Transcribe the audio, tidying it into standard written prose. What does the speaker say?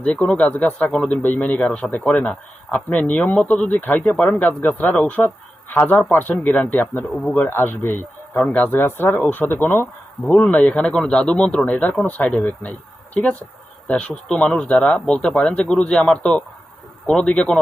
যে কোনো গাছগাছরা কোনোদিন বেইমানি কারোর সাথে করে না। আপনি নিয়ম মতো যদি খাইতে পারেন গাছগাছরার ঔষধ, 1000% গ্যারান্টি আপনার উপকার আসবেই। কারণ গাছগাছরার ঔষধে কোনো ভুল নাই, এখানে কোনো জাদুমন্ত্র নেই, এটার কোনো সাইড এফেক্ট নেই, ঠিক আছে? তাই সুস্থ মানুষ যারা বলতে পারেন যে গুরুজি আমার তো কোনো দিকে কোনো